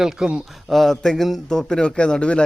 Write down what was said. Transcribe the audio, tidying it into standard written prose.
ക്കും തെങ്ങിൻ തോപ്പിനുമൊക്കെ നടുവിലായി.